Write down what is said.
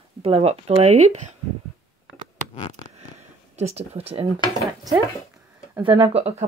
Blow up globe, just to put it in perspective. And then I've got a couple